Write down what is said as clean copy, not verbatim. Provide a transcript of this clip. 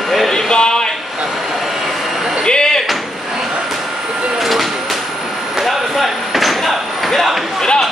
Levi. Give. Get out of the side. Get out. Get out. Get out.